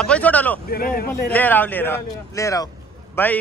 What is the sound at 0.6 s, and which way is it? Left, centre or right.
Speech, left.